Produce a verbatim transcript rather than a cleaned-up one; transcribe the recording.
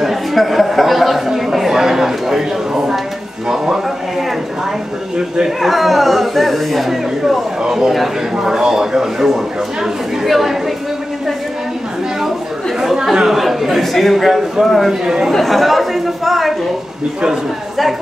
Look in your hand. You want one? They, Oh, that's too cool. Oh, it won't work anymore at all. I got a new one coming through the You feel anything moving inside your hand? No. You seen him grab the five? I've seen the five. Because of Is that